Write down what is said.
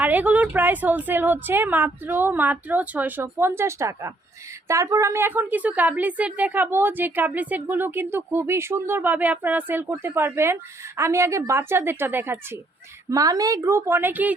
আর এগুলোর price wholesale হচ্ছে মাত্র মাত্র 650 টাকা। তারপর আমি এখন কিছু কাবলি সেট দেখাবো, যে কাবলি সেটগুলো কিন্তু খুবই সুন্দরভাবে আপনারা সেল করতে পারবেন। আমি আগে বাচ্চাদেরটা দেখাচ্ছি। মামে গ্রুপ অনেকেই।